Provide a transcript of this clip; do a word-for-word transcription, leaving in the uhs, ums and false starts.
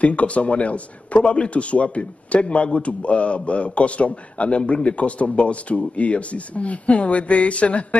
Think of someone else, probably to swap him. Take Magu to uh, uh, custom and then bring the custom boss to E F C C. With the